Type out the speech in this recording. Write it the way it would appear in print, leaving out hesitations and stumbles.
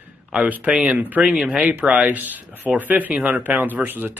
I was paying premium hay price for 1,500 pounds versus a